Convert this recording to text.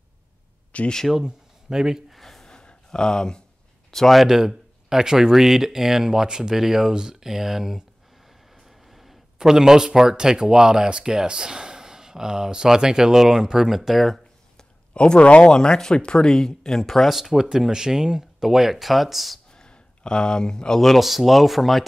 G-Shield, maybe. So I had to actually read and watch the videos and for the most part take a wild ass guess. So I think a little improvement there. Overall, I'm actually pretty impressed with the machine, the way it cuts. A little slow for my